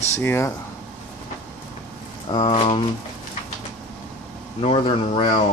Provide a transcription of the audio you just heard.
See it? Northern Realm.